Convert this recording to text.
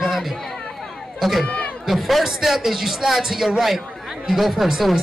Behind me. Okay, the first step is you slide to your right. You go first. So it's